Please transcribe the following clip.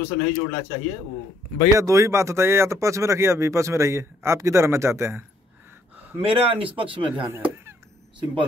से नहीं जोड़ना चाहिए वो। भैया दो ही बात होता है, या तो पक्ष में रखिए या विपक्ष में रहिए, आप किधर रहना चाहते हैं? मेरा निष्पक्ष में ध्यान है, सिंपल।